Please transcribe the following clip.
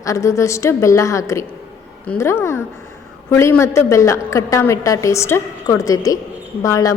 ಅರ್ಧದಷ್ಟು ಬೆಲ್ಲ ಹಾಕ್ರಿ. ಅಂದ್ರೆ ಹುಳಿ ಮತ್ತು ಬೆಲ್ಲ ಕಟ್ಟಾ ಮಿಟ್ಟಾ ಟೇಸ್ಟ್ ಕೊಡ್ತೈತಿ ಭಾಳ.